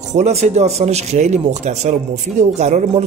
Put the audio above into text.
خلاصه داستانش خیلی مختصر و مفیده و قراره ما رو.